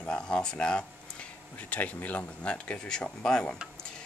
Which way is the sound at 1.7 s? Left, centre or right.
Left.